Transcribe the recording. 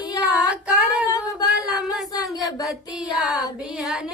करब बलम संग बतिया बिहन।